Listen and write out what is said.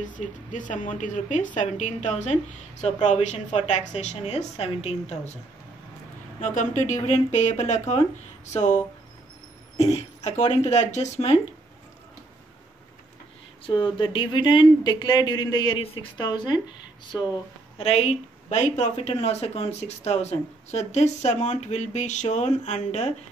This amount is rupees 17,000. So provision for taxation is 17,000. Now come to dividend payable account. So according to the adjustment, so the dividend declared during the year is 6,000. So write by profit and loss account 6,000. So this amount will be shown under